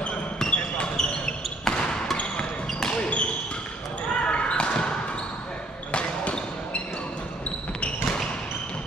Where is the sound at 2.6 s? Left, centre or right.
Centre.